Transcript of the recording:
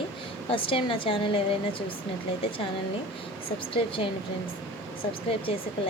First time నా channel ఎవరైనా చూస్తున్నట్లయితే ఛానల్ని సబ్స్క్రైబ్ చేయండి ఫ్రెండ్స్. సబ్స్క్రైబ్ చేసి ఒక